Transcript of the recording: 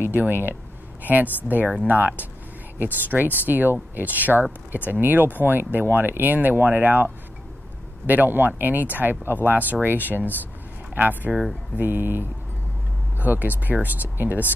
Be doing it. Hence, they are not. It's straight steel, it's sharp, it's a needle point. They want it in, they want it out. They don't want any type of lacerations after the hook is pierced into the skin.